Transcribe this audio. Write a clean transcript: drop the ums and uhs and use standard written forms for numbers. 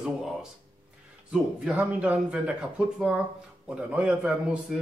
So aus. So, wir haben ihn dann, wenn der kaputt war und erneuert werden musste,